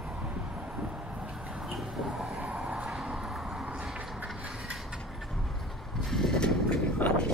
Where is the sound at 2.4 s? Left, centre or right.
Centre.